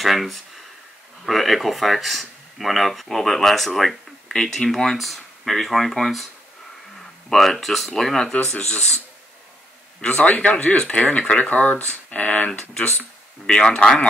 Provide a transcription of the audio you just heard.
Trends for the Equifax went up a little bit less. It was like 18 points, maybe 20 points. But just looking at this, is just all you gotta do is pay on your credit cards and just be on time.